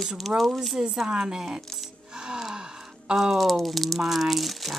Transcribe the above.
Roses on it. Oh my